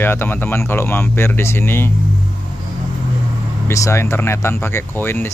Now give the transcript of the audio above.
Ya teman-teman, kalau mampir di sini bisa internetan pakai koin di